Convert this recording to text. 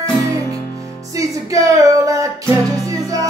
Drink, sees a girl that catches his eye.